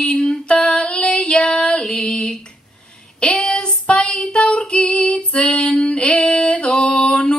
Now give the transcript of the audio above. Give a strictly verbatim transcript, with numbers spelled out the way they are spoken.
Ta leialik, ez baita aurkitzen edo.